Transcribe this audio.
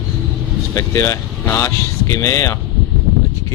Respektive náš s Kimi a tačky.